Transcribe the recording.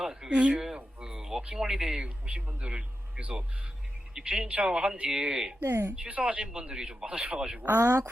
그 요즘 그 워킹홀리데이 오신 분들을 그래서 입주 신청한 뒤에 네. 취소하신 분들이 좀 많으셔가지고. 아,